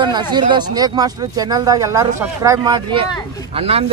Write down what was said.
Naseer the snake master ಚಾನೆಲ್ದಾಗ ಎಲ್ಲಾರು subscribe ಮಾಡ್ರಿ. ಅಣ್ಣಂದ.